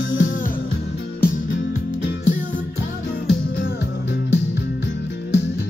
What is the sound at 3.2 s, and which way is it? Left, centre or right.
Music, left.